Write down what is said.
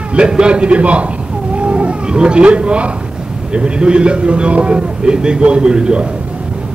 Let God give you a mark. You know what you're here for? And when you know you left it on the altar, amen, go away rejoicing.